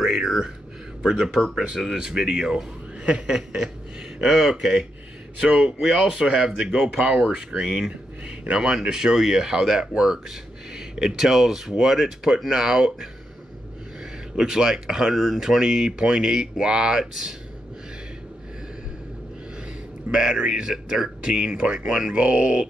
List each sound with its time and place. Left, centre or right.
0.0 s a sound: centre
1.0 s speech: centre
5.4 s speech: right
14.3 s speech: centre
20.1 s speech: centre